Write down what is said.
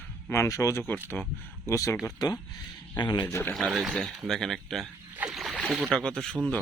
মানুষ অজু করতো, গোসল করতো। এখন এই যে আর এই যে দেখেন একটা পুকুরটা কত সুন্দর।